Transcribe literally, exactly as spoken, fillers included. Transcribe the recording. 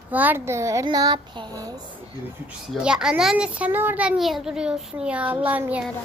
Vardır, ne yapayız? bir iki üç siyah. Ya anneanne, sen orada niye duruyorsun ya, Allah'ım yarabbim.